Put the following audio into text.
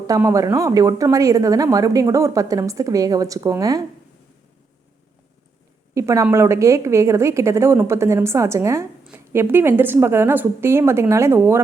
ஒட்டாமல் வரணும். அப்படி ஒட்டுற மாதிரி இருந்ததுன்னா மறுபடியும் கூட ஒரு 10 நிமிஷத்துக்கு வேக வச்சுக்கோங்க. இப்போ நம்மளோட கேக் வேகிறதுக்கு கிட்டத்தட்ட ஒரு 35 நிமிஷம் ஆச்சுங்க. எப்படி வெந்துருச்சுன்னு பார்க்குறதுனா சுற்றியும் பார்த்திங்கனாலே இந்த ஓரம்.